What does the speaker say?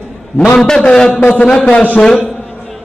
Manda dayatmasına karşı.